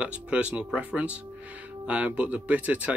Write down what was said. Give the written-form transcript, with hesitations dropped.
That's personal preference, but the bitter taste.